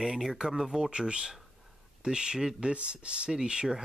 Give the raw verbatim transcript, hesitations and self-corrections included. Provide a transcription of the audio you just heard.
And here come the vultures. This shit, this city sure